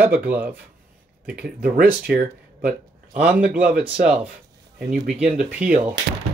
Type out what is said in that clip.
Tebegglove, the wrist here, but on the glove itself, and you begin to peel.